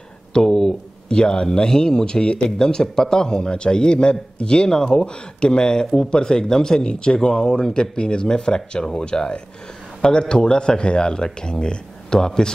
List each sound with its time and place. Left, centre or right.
0.5 s speech: centre
1.0 s a man's voice: left